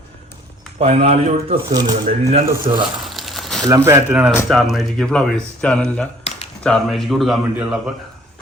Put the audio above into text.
14 ജോഡി ഡ്രസ്സ് തന്നിട്ടുണ്ട്. എല്ലാം ഡ്രസ്സുകളാണ്, എല്ലാം പാറ്റേണാണ്. Star magic flowers ചാനലില്ല, star magic കൊടുക്കാൻ വേണ്ടിയുള്ള.